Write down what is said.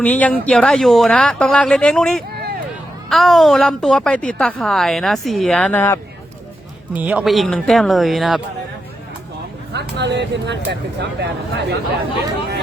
นี้ยังเกี่ยวได้อยู่นะต้องลากเล่นเองลูกนี้ เอ้าลำตัวไปติดตาข่ายนะเสียนะครับ หนีออกไปอีกหนึ่งแต้มเลยนะครับ คัดมาเลยทีมงาน8.38ค่าย38